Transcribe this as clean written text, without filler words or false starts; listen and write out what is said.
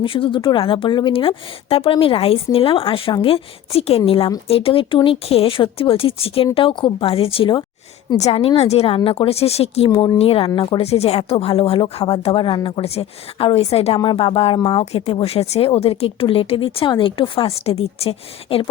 আমি শুধু দুটো রাধাবল্লভী নিলাম, তারপর আমি রাইস নিলাম আর সঙ্গে চিকেন নিলাম। এটা একটুখানি খেয়ে সত্যি বলছি চিকেনটাও খুব বাজে ছিল। জানি না যে রান্না করেছে সে কি মন নিয়ে রান্না করেছে যে এত ভালো ভালো খাবার দাবার রান্না করেছে। আর ওই সাইডে আমার বাবা আর মাও খেতে বসেছে, ওদেরকে একটু লেটে দিচ্ছে, আমাদের একটু ফার্স্টে দিচ্ছে। এরপর।